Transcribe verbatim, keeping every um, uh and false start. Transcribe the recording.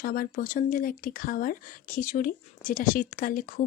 সবার পছন্দের একটি খাবার খিচুড়ি, যেটা শীতকালে খুব।